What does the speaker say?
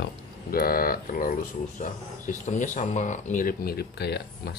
Nggak terlalu susah, sistemnya sama mirip-mirip kayak Mas.